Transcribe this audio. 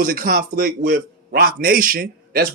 Was in conflict with Roc Nation. That's